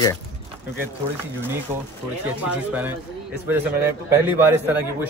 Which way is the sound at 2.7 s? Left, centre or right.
Centre.